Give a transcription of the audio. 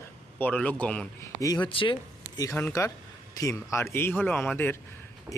পরলোক গমন। এই হচ্ছে এখানকার থিম। আর এই হলো আমাদের।